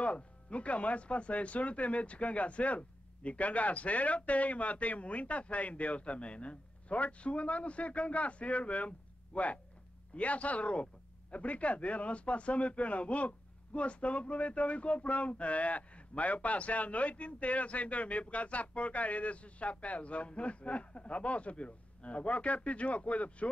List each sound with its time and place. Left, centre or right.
0.0 s speech: left